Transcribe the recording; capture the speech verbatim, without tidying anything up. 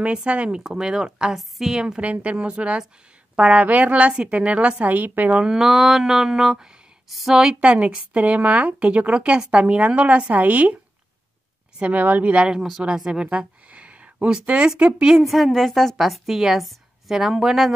Mesa de mi comedor, así enfrente, hermosuras, para verlas y tenerlas ahí, pero no, no, no, soy tan extrema que yo creo que hasta mirándolas ahí se me va a olvidar, hermosuras, de verdad. ¿Ustedes qué piensan de estas pastillas? ¿Serán buenas?